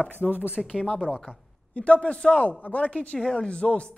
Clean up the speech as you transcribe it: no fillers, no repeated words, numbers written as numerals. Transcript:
Porque senão você queima a broca. Então, pessoal, agora que a gente realizou os